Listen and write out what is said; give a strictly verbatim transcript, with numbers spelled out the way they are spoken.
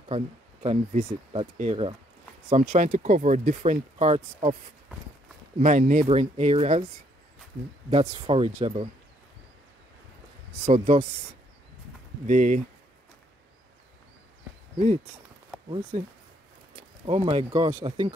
Can, can visit that area. So I'm trying to cover different parts of my neighboring areas that's forageable. So thus the wait, where is it? Oh my gosh, I think.